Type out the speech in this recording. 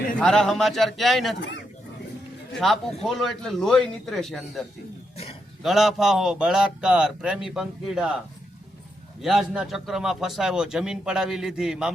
સારા સમાચાર ક્યાંય નથી. છાપું ખોલો એટલે લોહી નીતરે છે અંદરથી. ગળાફાહો, બળાત્કાર, પ્રેમી પંખીડા, વ્યાજના ચક્રમાં ફસાયો, જમીન પડાવી લીધી.